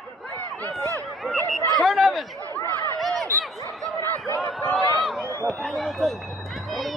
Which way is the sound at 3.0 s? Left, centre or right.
Centre.